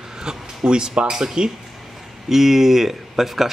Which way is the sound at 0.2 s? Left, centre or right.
Centre.